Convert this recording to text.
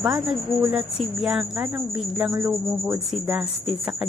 Ba, nagulat si Bianca nang biglang lumuhod si Dustin sa kanya.